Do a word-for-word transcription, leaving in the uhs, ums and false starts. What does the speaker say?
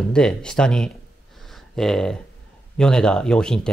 んで、下に、えー、米田洋品店。